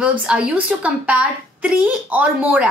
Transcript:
Adverbs are used to compare three or more.